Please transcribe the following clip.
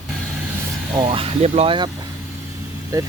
อ๋อเรียบร้อยครับ ได้